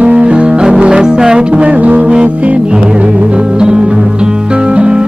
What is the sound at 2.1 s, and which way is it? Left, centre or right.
Music, right.